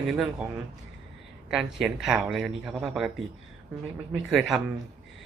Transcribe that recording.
ในเรื่องของ การเขียนข่าวอะไรแบบนี้ครับเพราะว่าปกติ ไม่เคยทำ